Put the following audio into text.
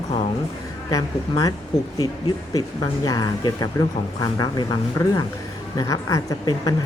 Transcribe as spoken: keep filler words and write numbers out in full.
ของการผูกมัดผูกติดยึดติดบางอย่างเกี่ยวกับเรื่องของความรักในบางเรื่องนะครับ อาจจะเป็นปัญหา